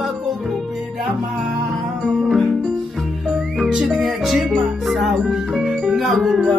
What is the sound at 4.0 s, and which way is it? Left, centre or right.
Music, centre.